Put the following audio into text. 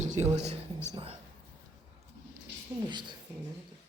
Сделать, не знаю. Ну, может, не надо.